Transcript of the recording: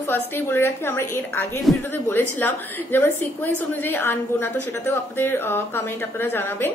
ফার্স্টেই বলে রাখি, আমরা এর আগের ভিডিওতে বলেছিলাম যে আমরা সিকোয়েন্স অনুযায়ী আনবো না, তো সেটাতেও আপনাদের কমেন্ট আপনারা জানাবেন।